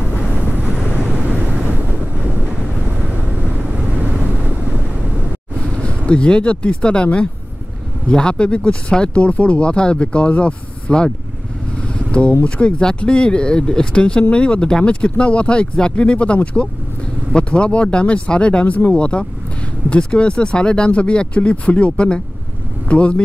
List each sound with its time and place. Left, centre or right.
0.0 s vehicle: right
1.2 s vehicle: right
3.2 s wind noise: right
5.8 s speech: left
11.9 s vehicle: left
12.4 s speech: left
17.4 s speech: left